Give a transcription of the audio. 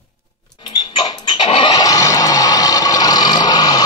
(no speech)